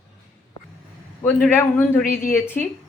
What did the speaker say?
বন্ধুরা, উনুন ধরিয়ে দিয়েছি।